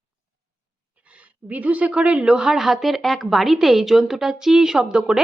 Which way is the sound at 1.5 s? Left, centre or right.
Right.